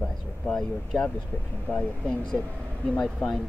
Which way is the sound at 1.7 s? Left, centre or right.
Left.